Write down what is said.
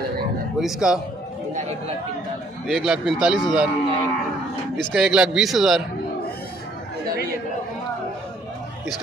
और इसका 1,45,000, इसका 1,20,000। इसका।